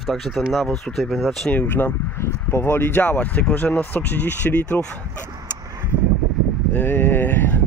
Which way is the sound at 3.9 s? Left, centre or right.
Left.